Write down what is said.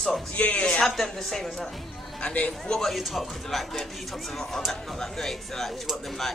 Socks. Yeah. Just have them the same as that. And then what about your top? Because like the PE tops are not that great. So like, do you want them like?